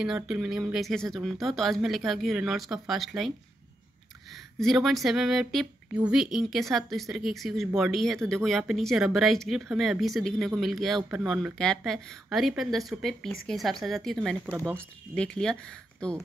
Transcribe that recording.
Guys कैसे तो आज मैं लेकर आ गई रेनॉल्ड्स का fast line 0.7 mm tip UV ink के साथ। तो इस तरह की एक कुछ बॉडी है। तो देखो यहाँ पे नीचे रबराइज्ड ग्रिप हमें अभी से दिखने को मिल गया है, ऊपर नॉर्मल कैप है और ये पेन 10 रुपये पीस के हिसाब से आ जाती है। तो मैंने पूरा बॉक्स देख लिया। तो।